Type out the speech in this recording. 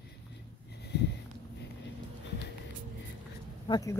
Olha que